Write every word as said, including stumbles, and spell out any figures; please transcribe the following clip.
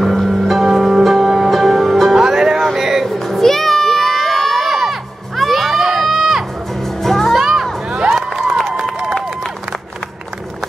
Allez, Léonie!